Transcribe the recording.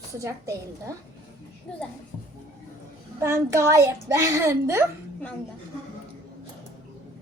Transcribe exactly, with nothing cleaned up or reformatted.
Sıcak değildi. Güzel. Ben gayet beğendim. Ben de.